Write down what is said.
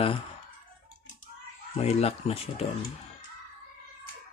May lock na siya doon.